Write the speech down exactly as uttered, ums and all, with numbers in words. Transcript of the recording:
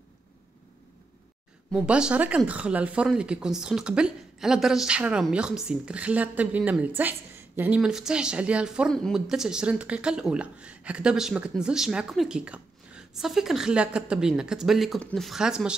مباشرة كندخلها الفرن اللي كيكون سخون قبل على درجه حرارة مية وخمسين، كنخليها طيب لينا من التحت، يعني ما نفتحش عليها الفرن لمدة عشرين دقيقة الأولى هكذا باش ما كتنزلش معكم الكيكه. صافي كنخليها كطيب لينا، كتبان لكم تنفخات ما.